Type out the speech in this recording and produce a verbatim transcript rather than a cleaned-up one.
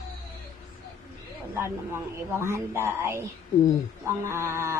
Wala namang ibang handa ay Mm. mga.